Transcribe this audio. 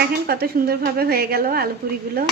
দেখেন কত সুন্দরভাবে হয়ে গেল আলু পুরিগুলো।